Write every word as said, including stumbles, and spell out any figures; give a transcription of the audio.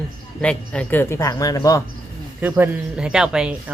ในเอ่อเกิดที่ผ่านมานะบ่ คือเพิ่นให้เจ้าไป